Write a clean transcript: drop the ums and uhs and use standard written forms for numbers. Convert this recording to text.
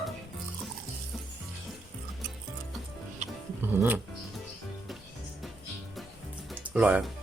อร่อยอะ